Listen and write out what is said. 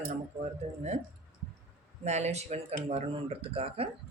நமக்கு வருதுன்னு மேலே சிவன் கண் வரணுன்றதுக்காக.